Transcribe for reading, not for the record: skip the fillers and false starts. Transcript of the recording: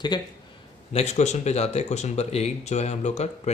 ठीक है, next question पे जाते हैं। क्वेश्चन नंबर 8 जो है हम लोग का।